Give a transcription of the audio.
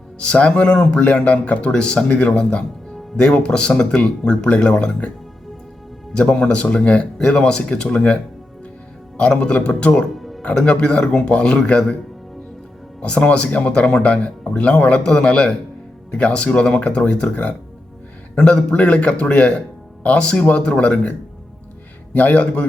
சாமுவேலனும் பிள்ளையாண்டான் கர்த்தருடைய சந்நிதியில் வளர்ந்தான். தேவ பிரசன்னத்தில் உங்கள் பிள்ளைகளை வளருங்கள். ஜெபம் பண்ண சொல்லுங்க, வேதம் வாசிக்க சொல்லுங்க. ஆரம்பத்தில் பெற்றோர் கடுங்காப்பி தான் இருக்கும், பால் இருக்காது, வசனம் வாசிக்காமல் தரமாட்டாங்க. அப்படிலாம் வளர்த்ததுனால இன்றைக்கி ஆசீர்வாதமாக கர்த்தர் வைத்திருக்கிறார். ரெண்டாவது, பிள்ளைகளை கர்த்தருடைய ஆசீர்வாதத்தில் வளருங்கள். நியாயாதிபதி.